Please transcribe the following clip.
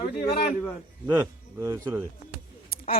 দে, দে, চলে দে।